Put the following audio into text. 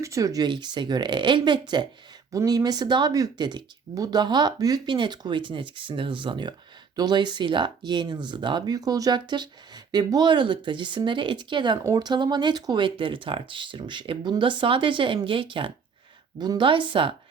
Büyüktür diyor X'e göre. Elbette bunun ivmesi daha büyük dedik. Bu daha büyük bir net kuvvetin etkisinde hızlanıyor. Dolayısıyla Y'nin hızı daha büyük olacaktır. Ve bu aralıkta cisimlere etki eden ortalama net kuvvetleri tartıştırmış. Bunda sadece mg iken bundaysa